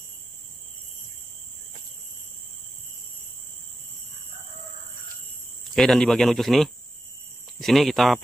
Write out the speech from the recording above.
Oke, dan di bagian ujung sini, di sini kita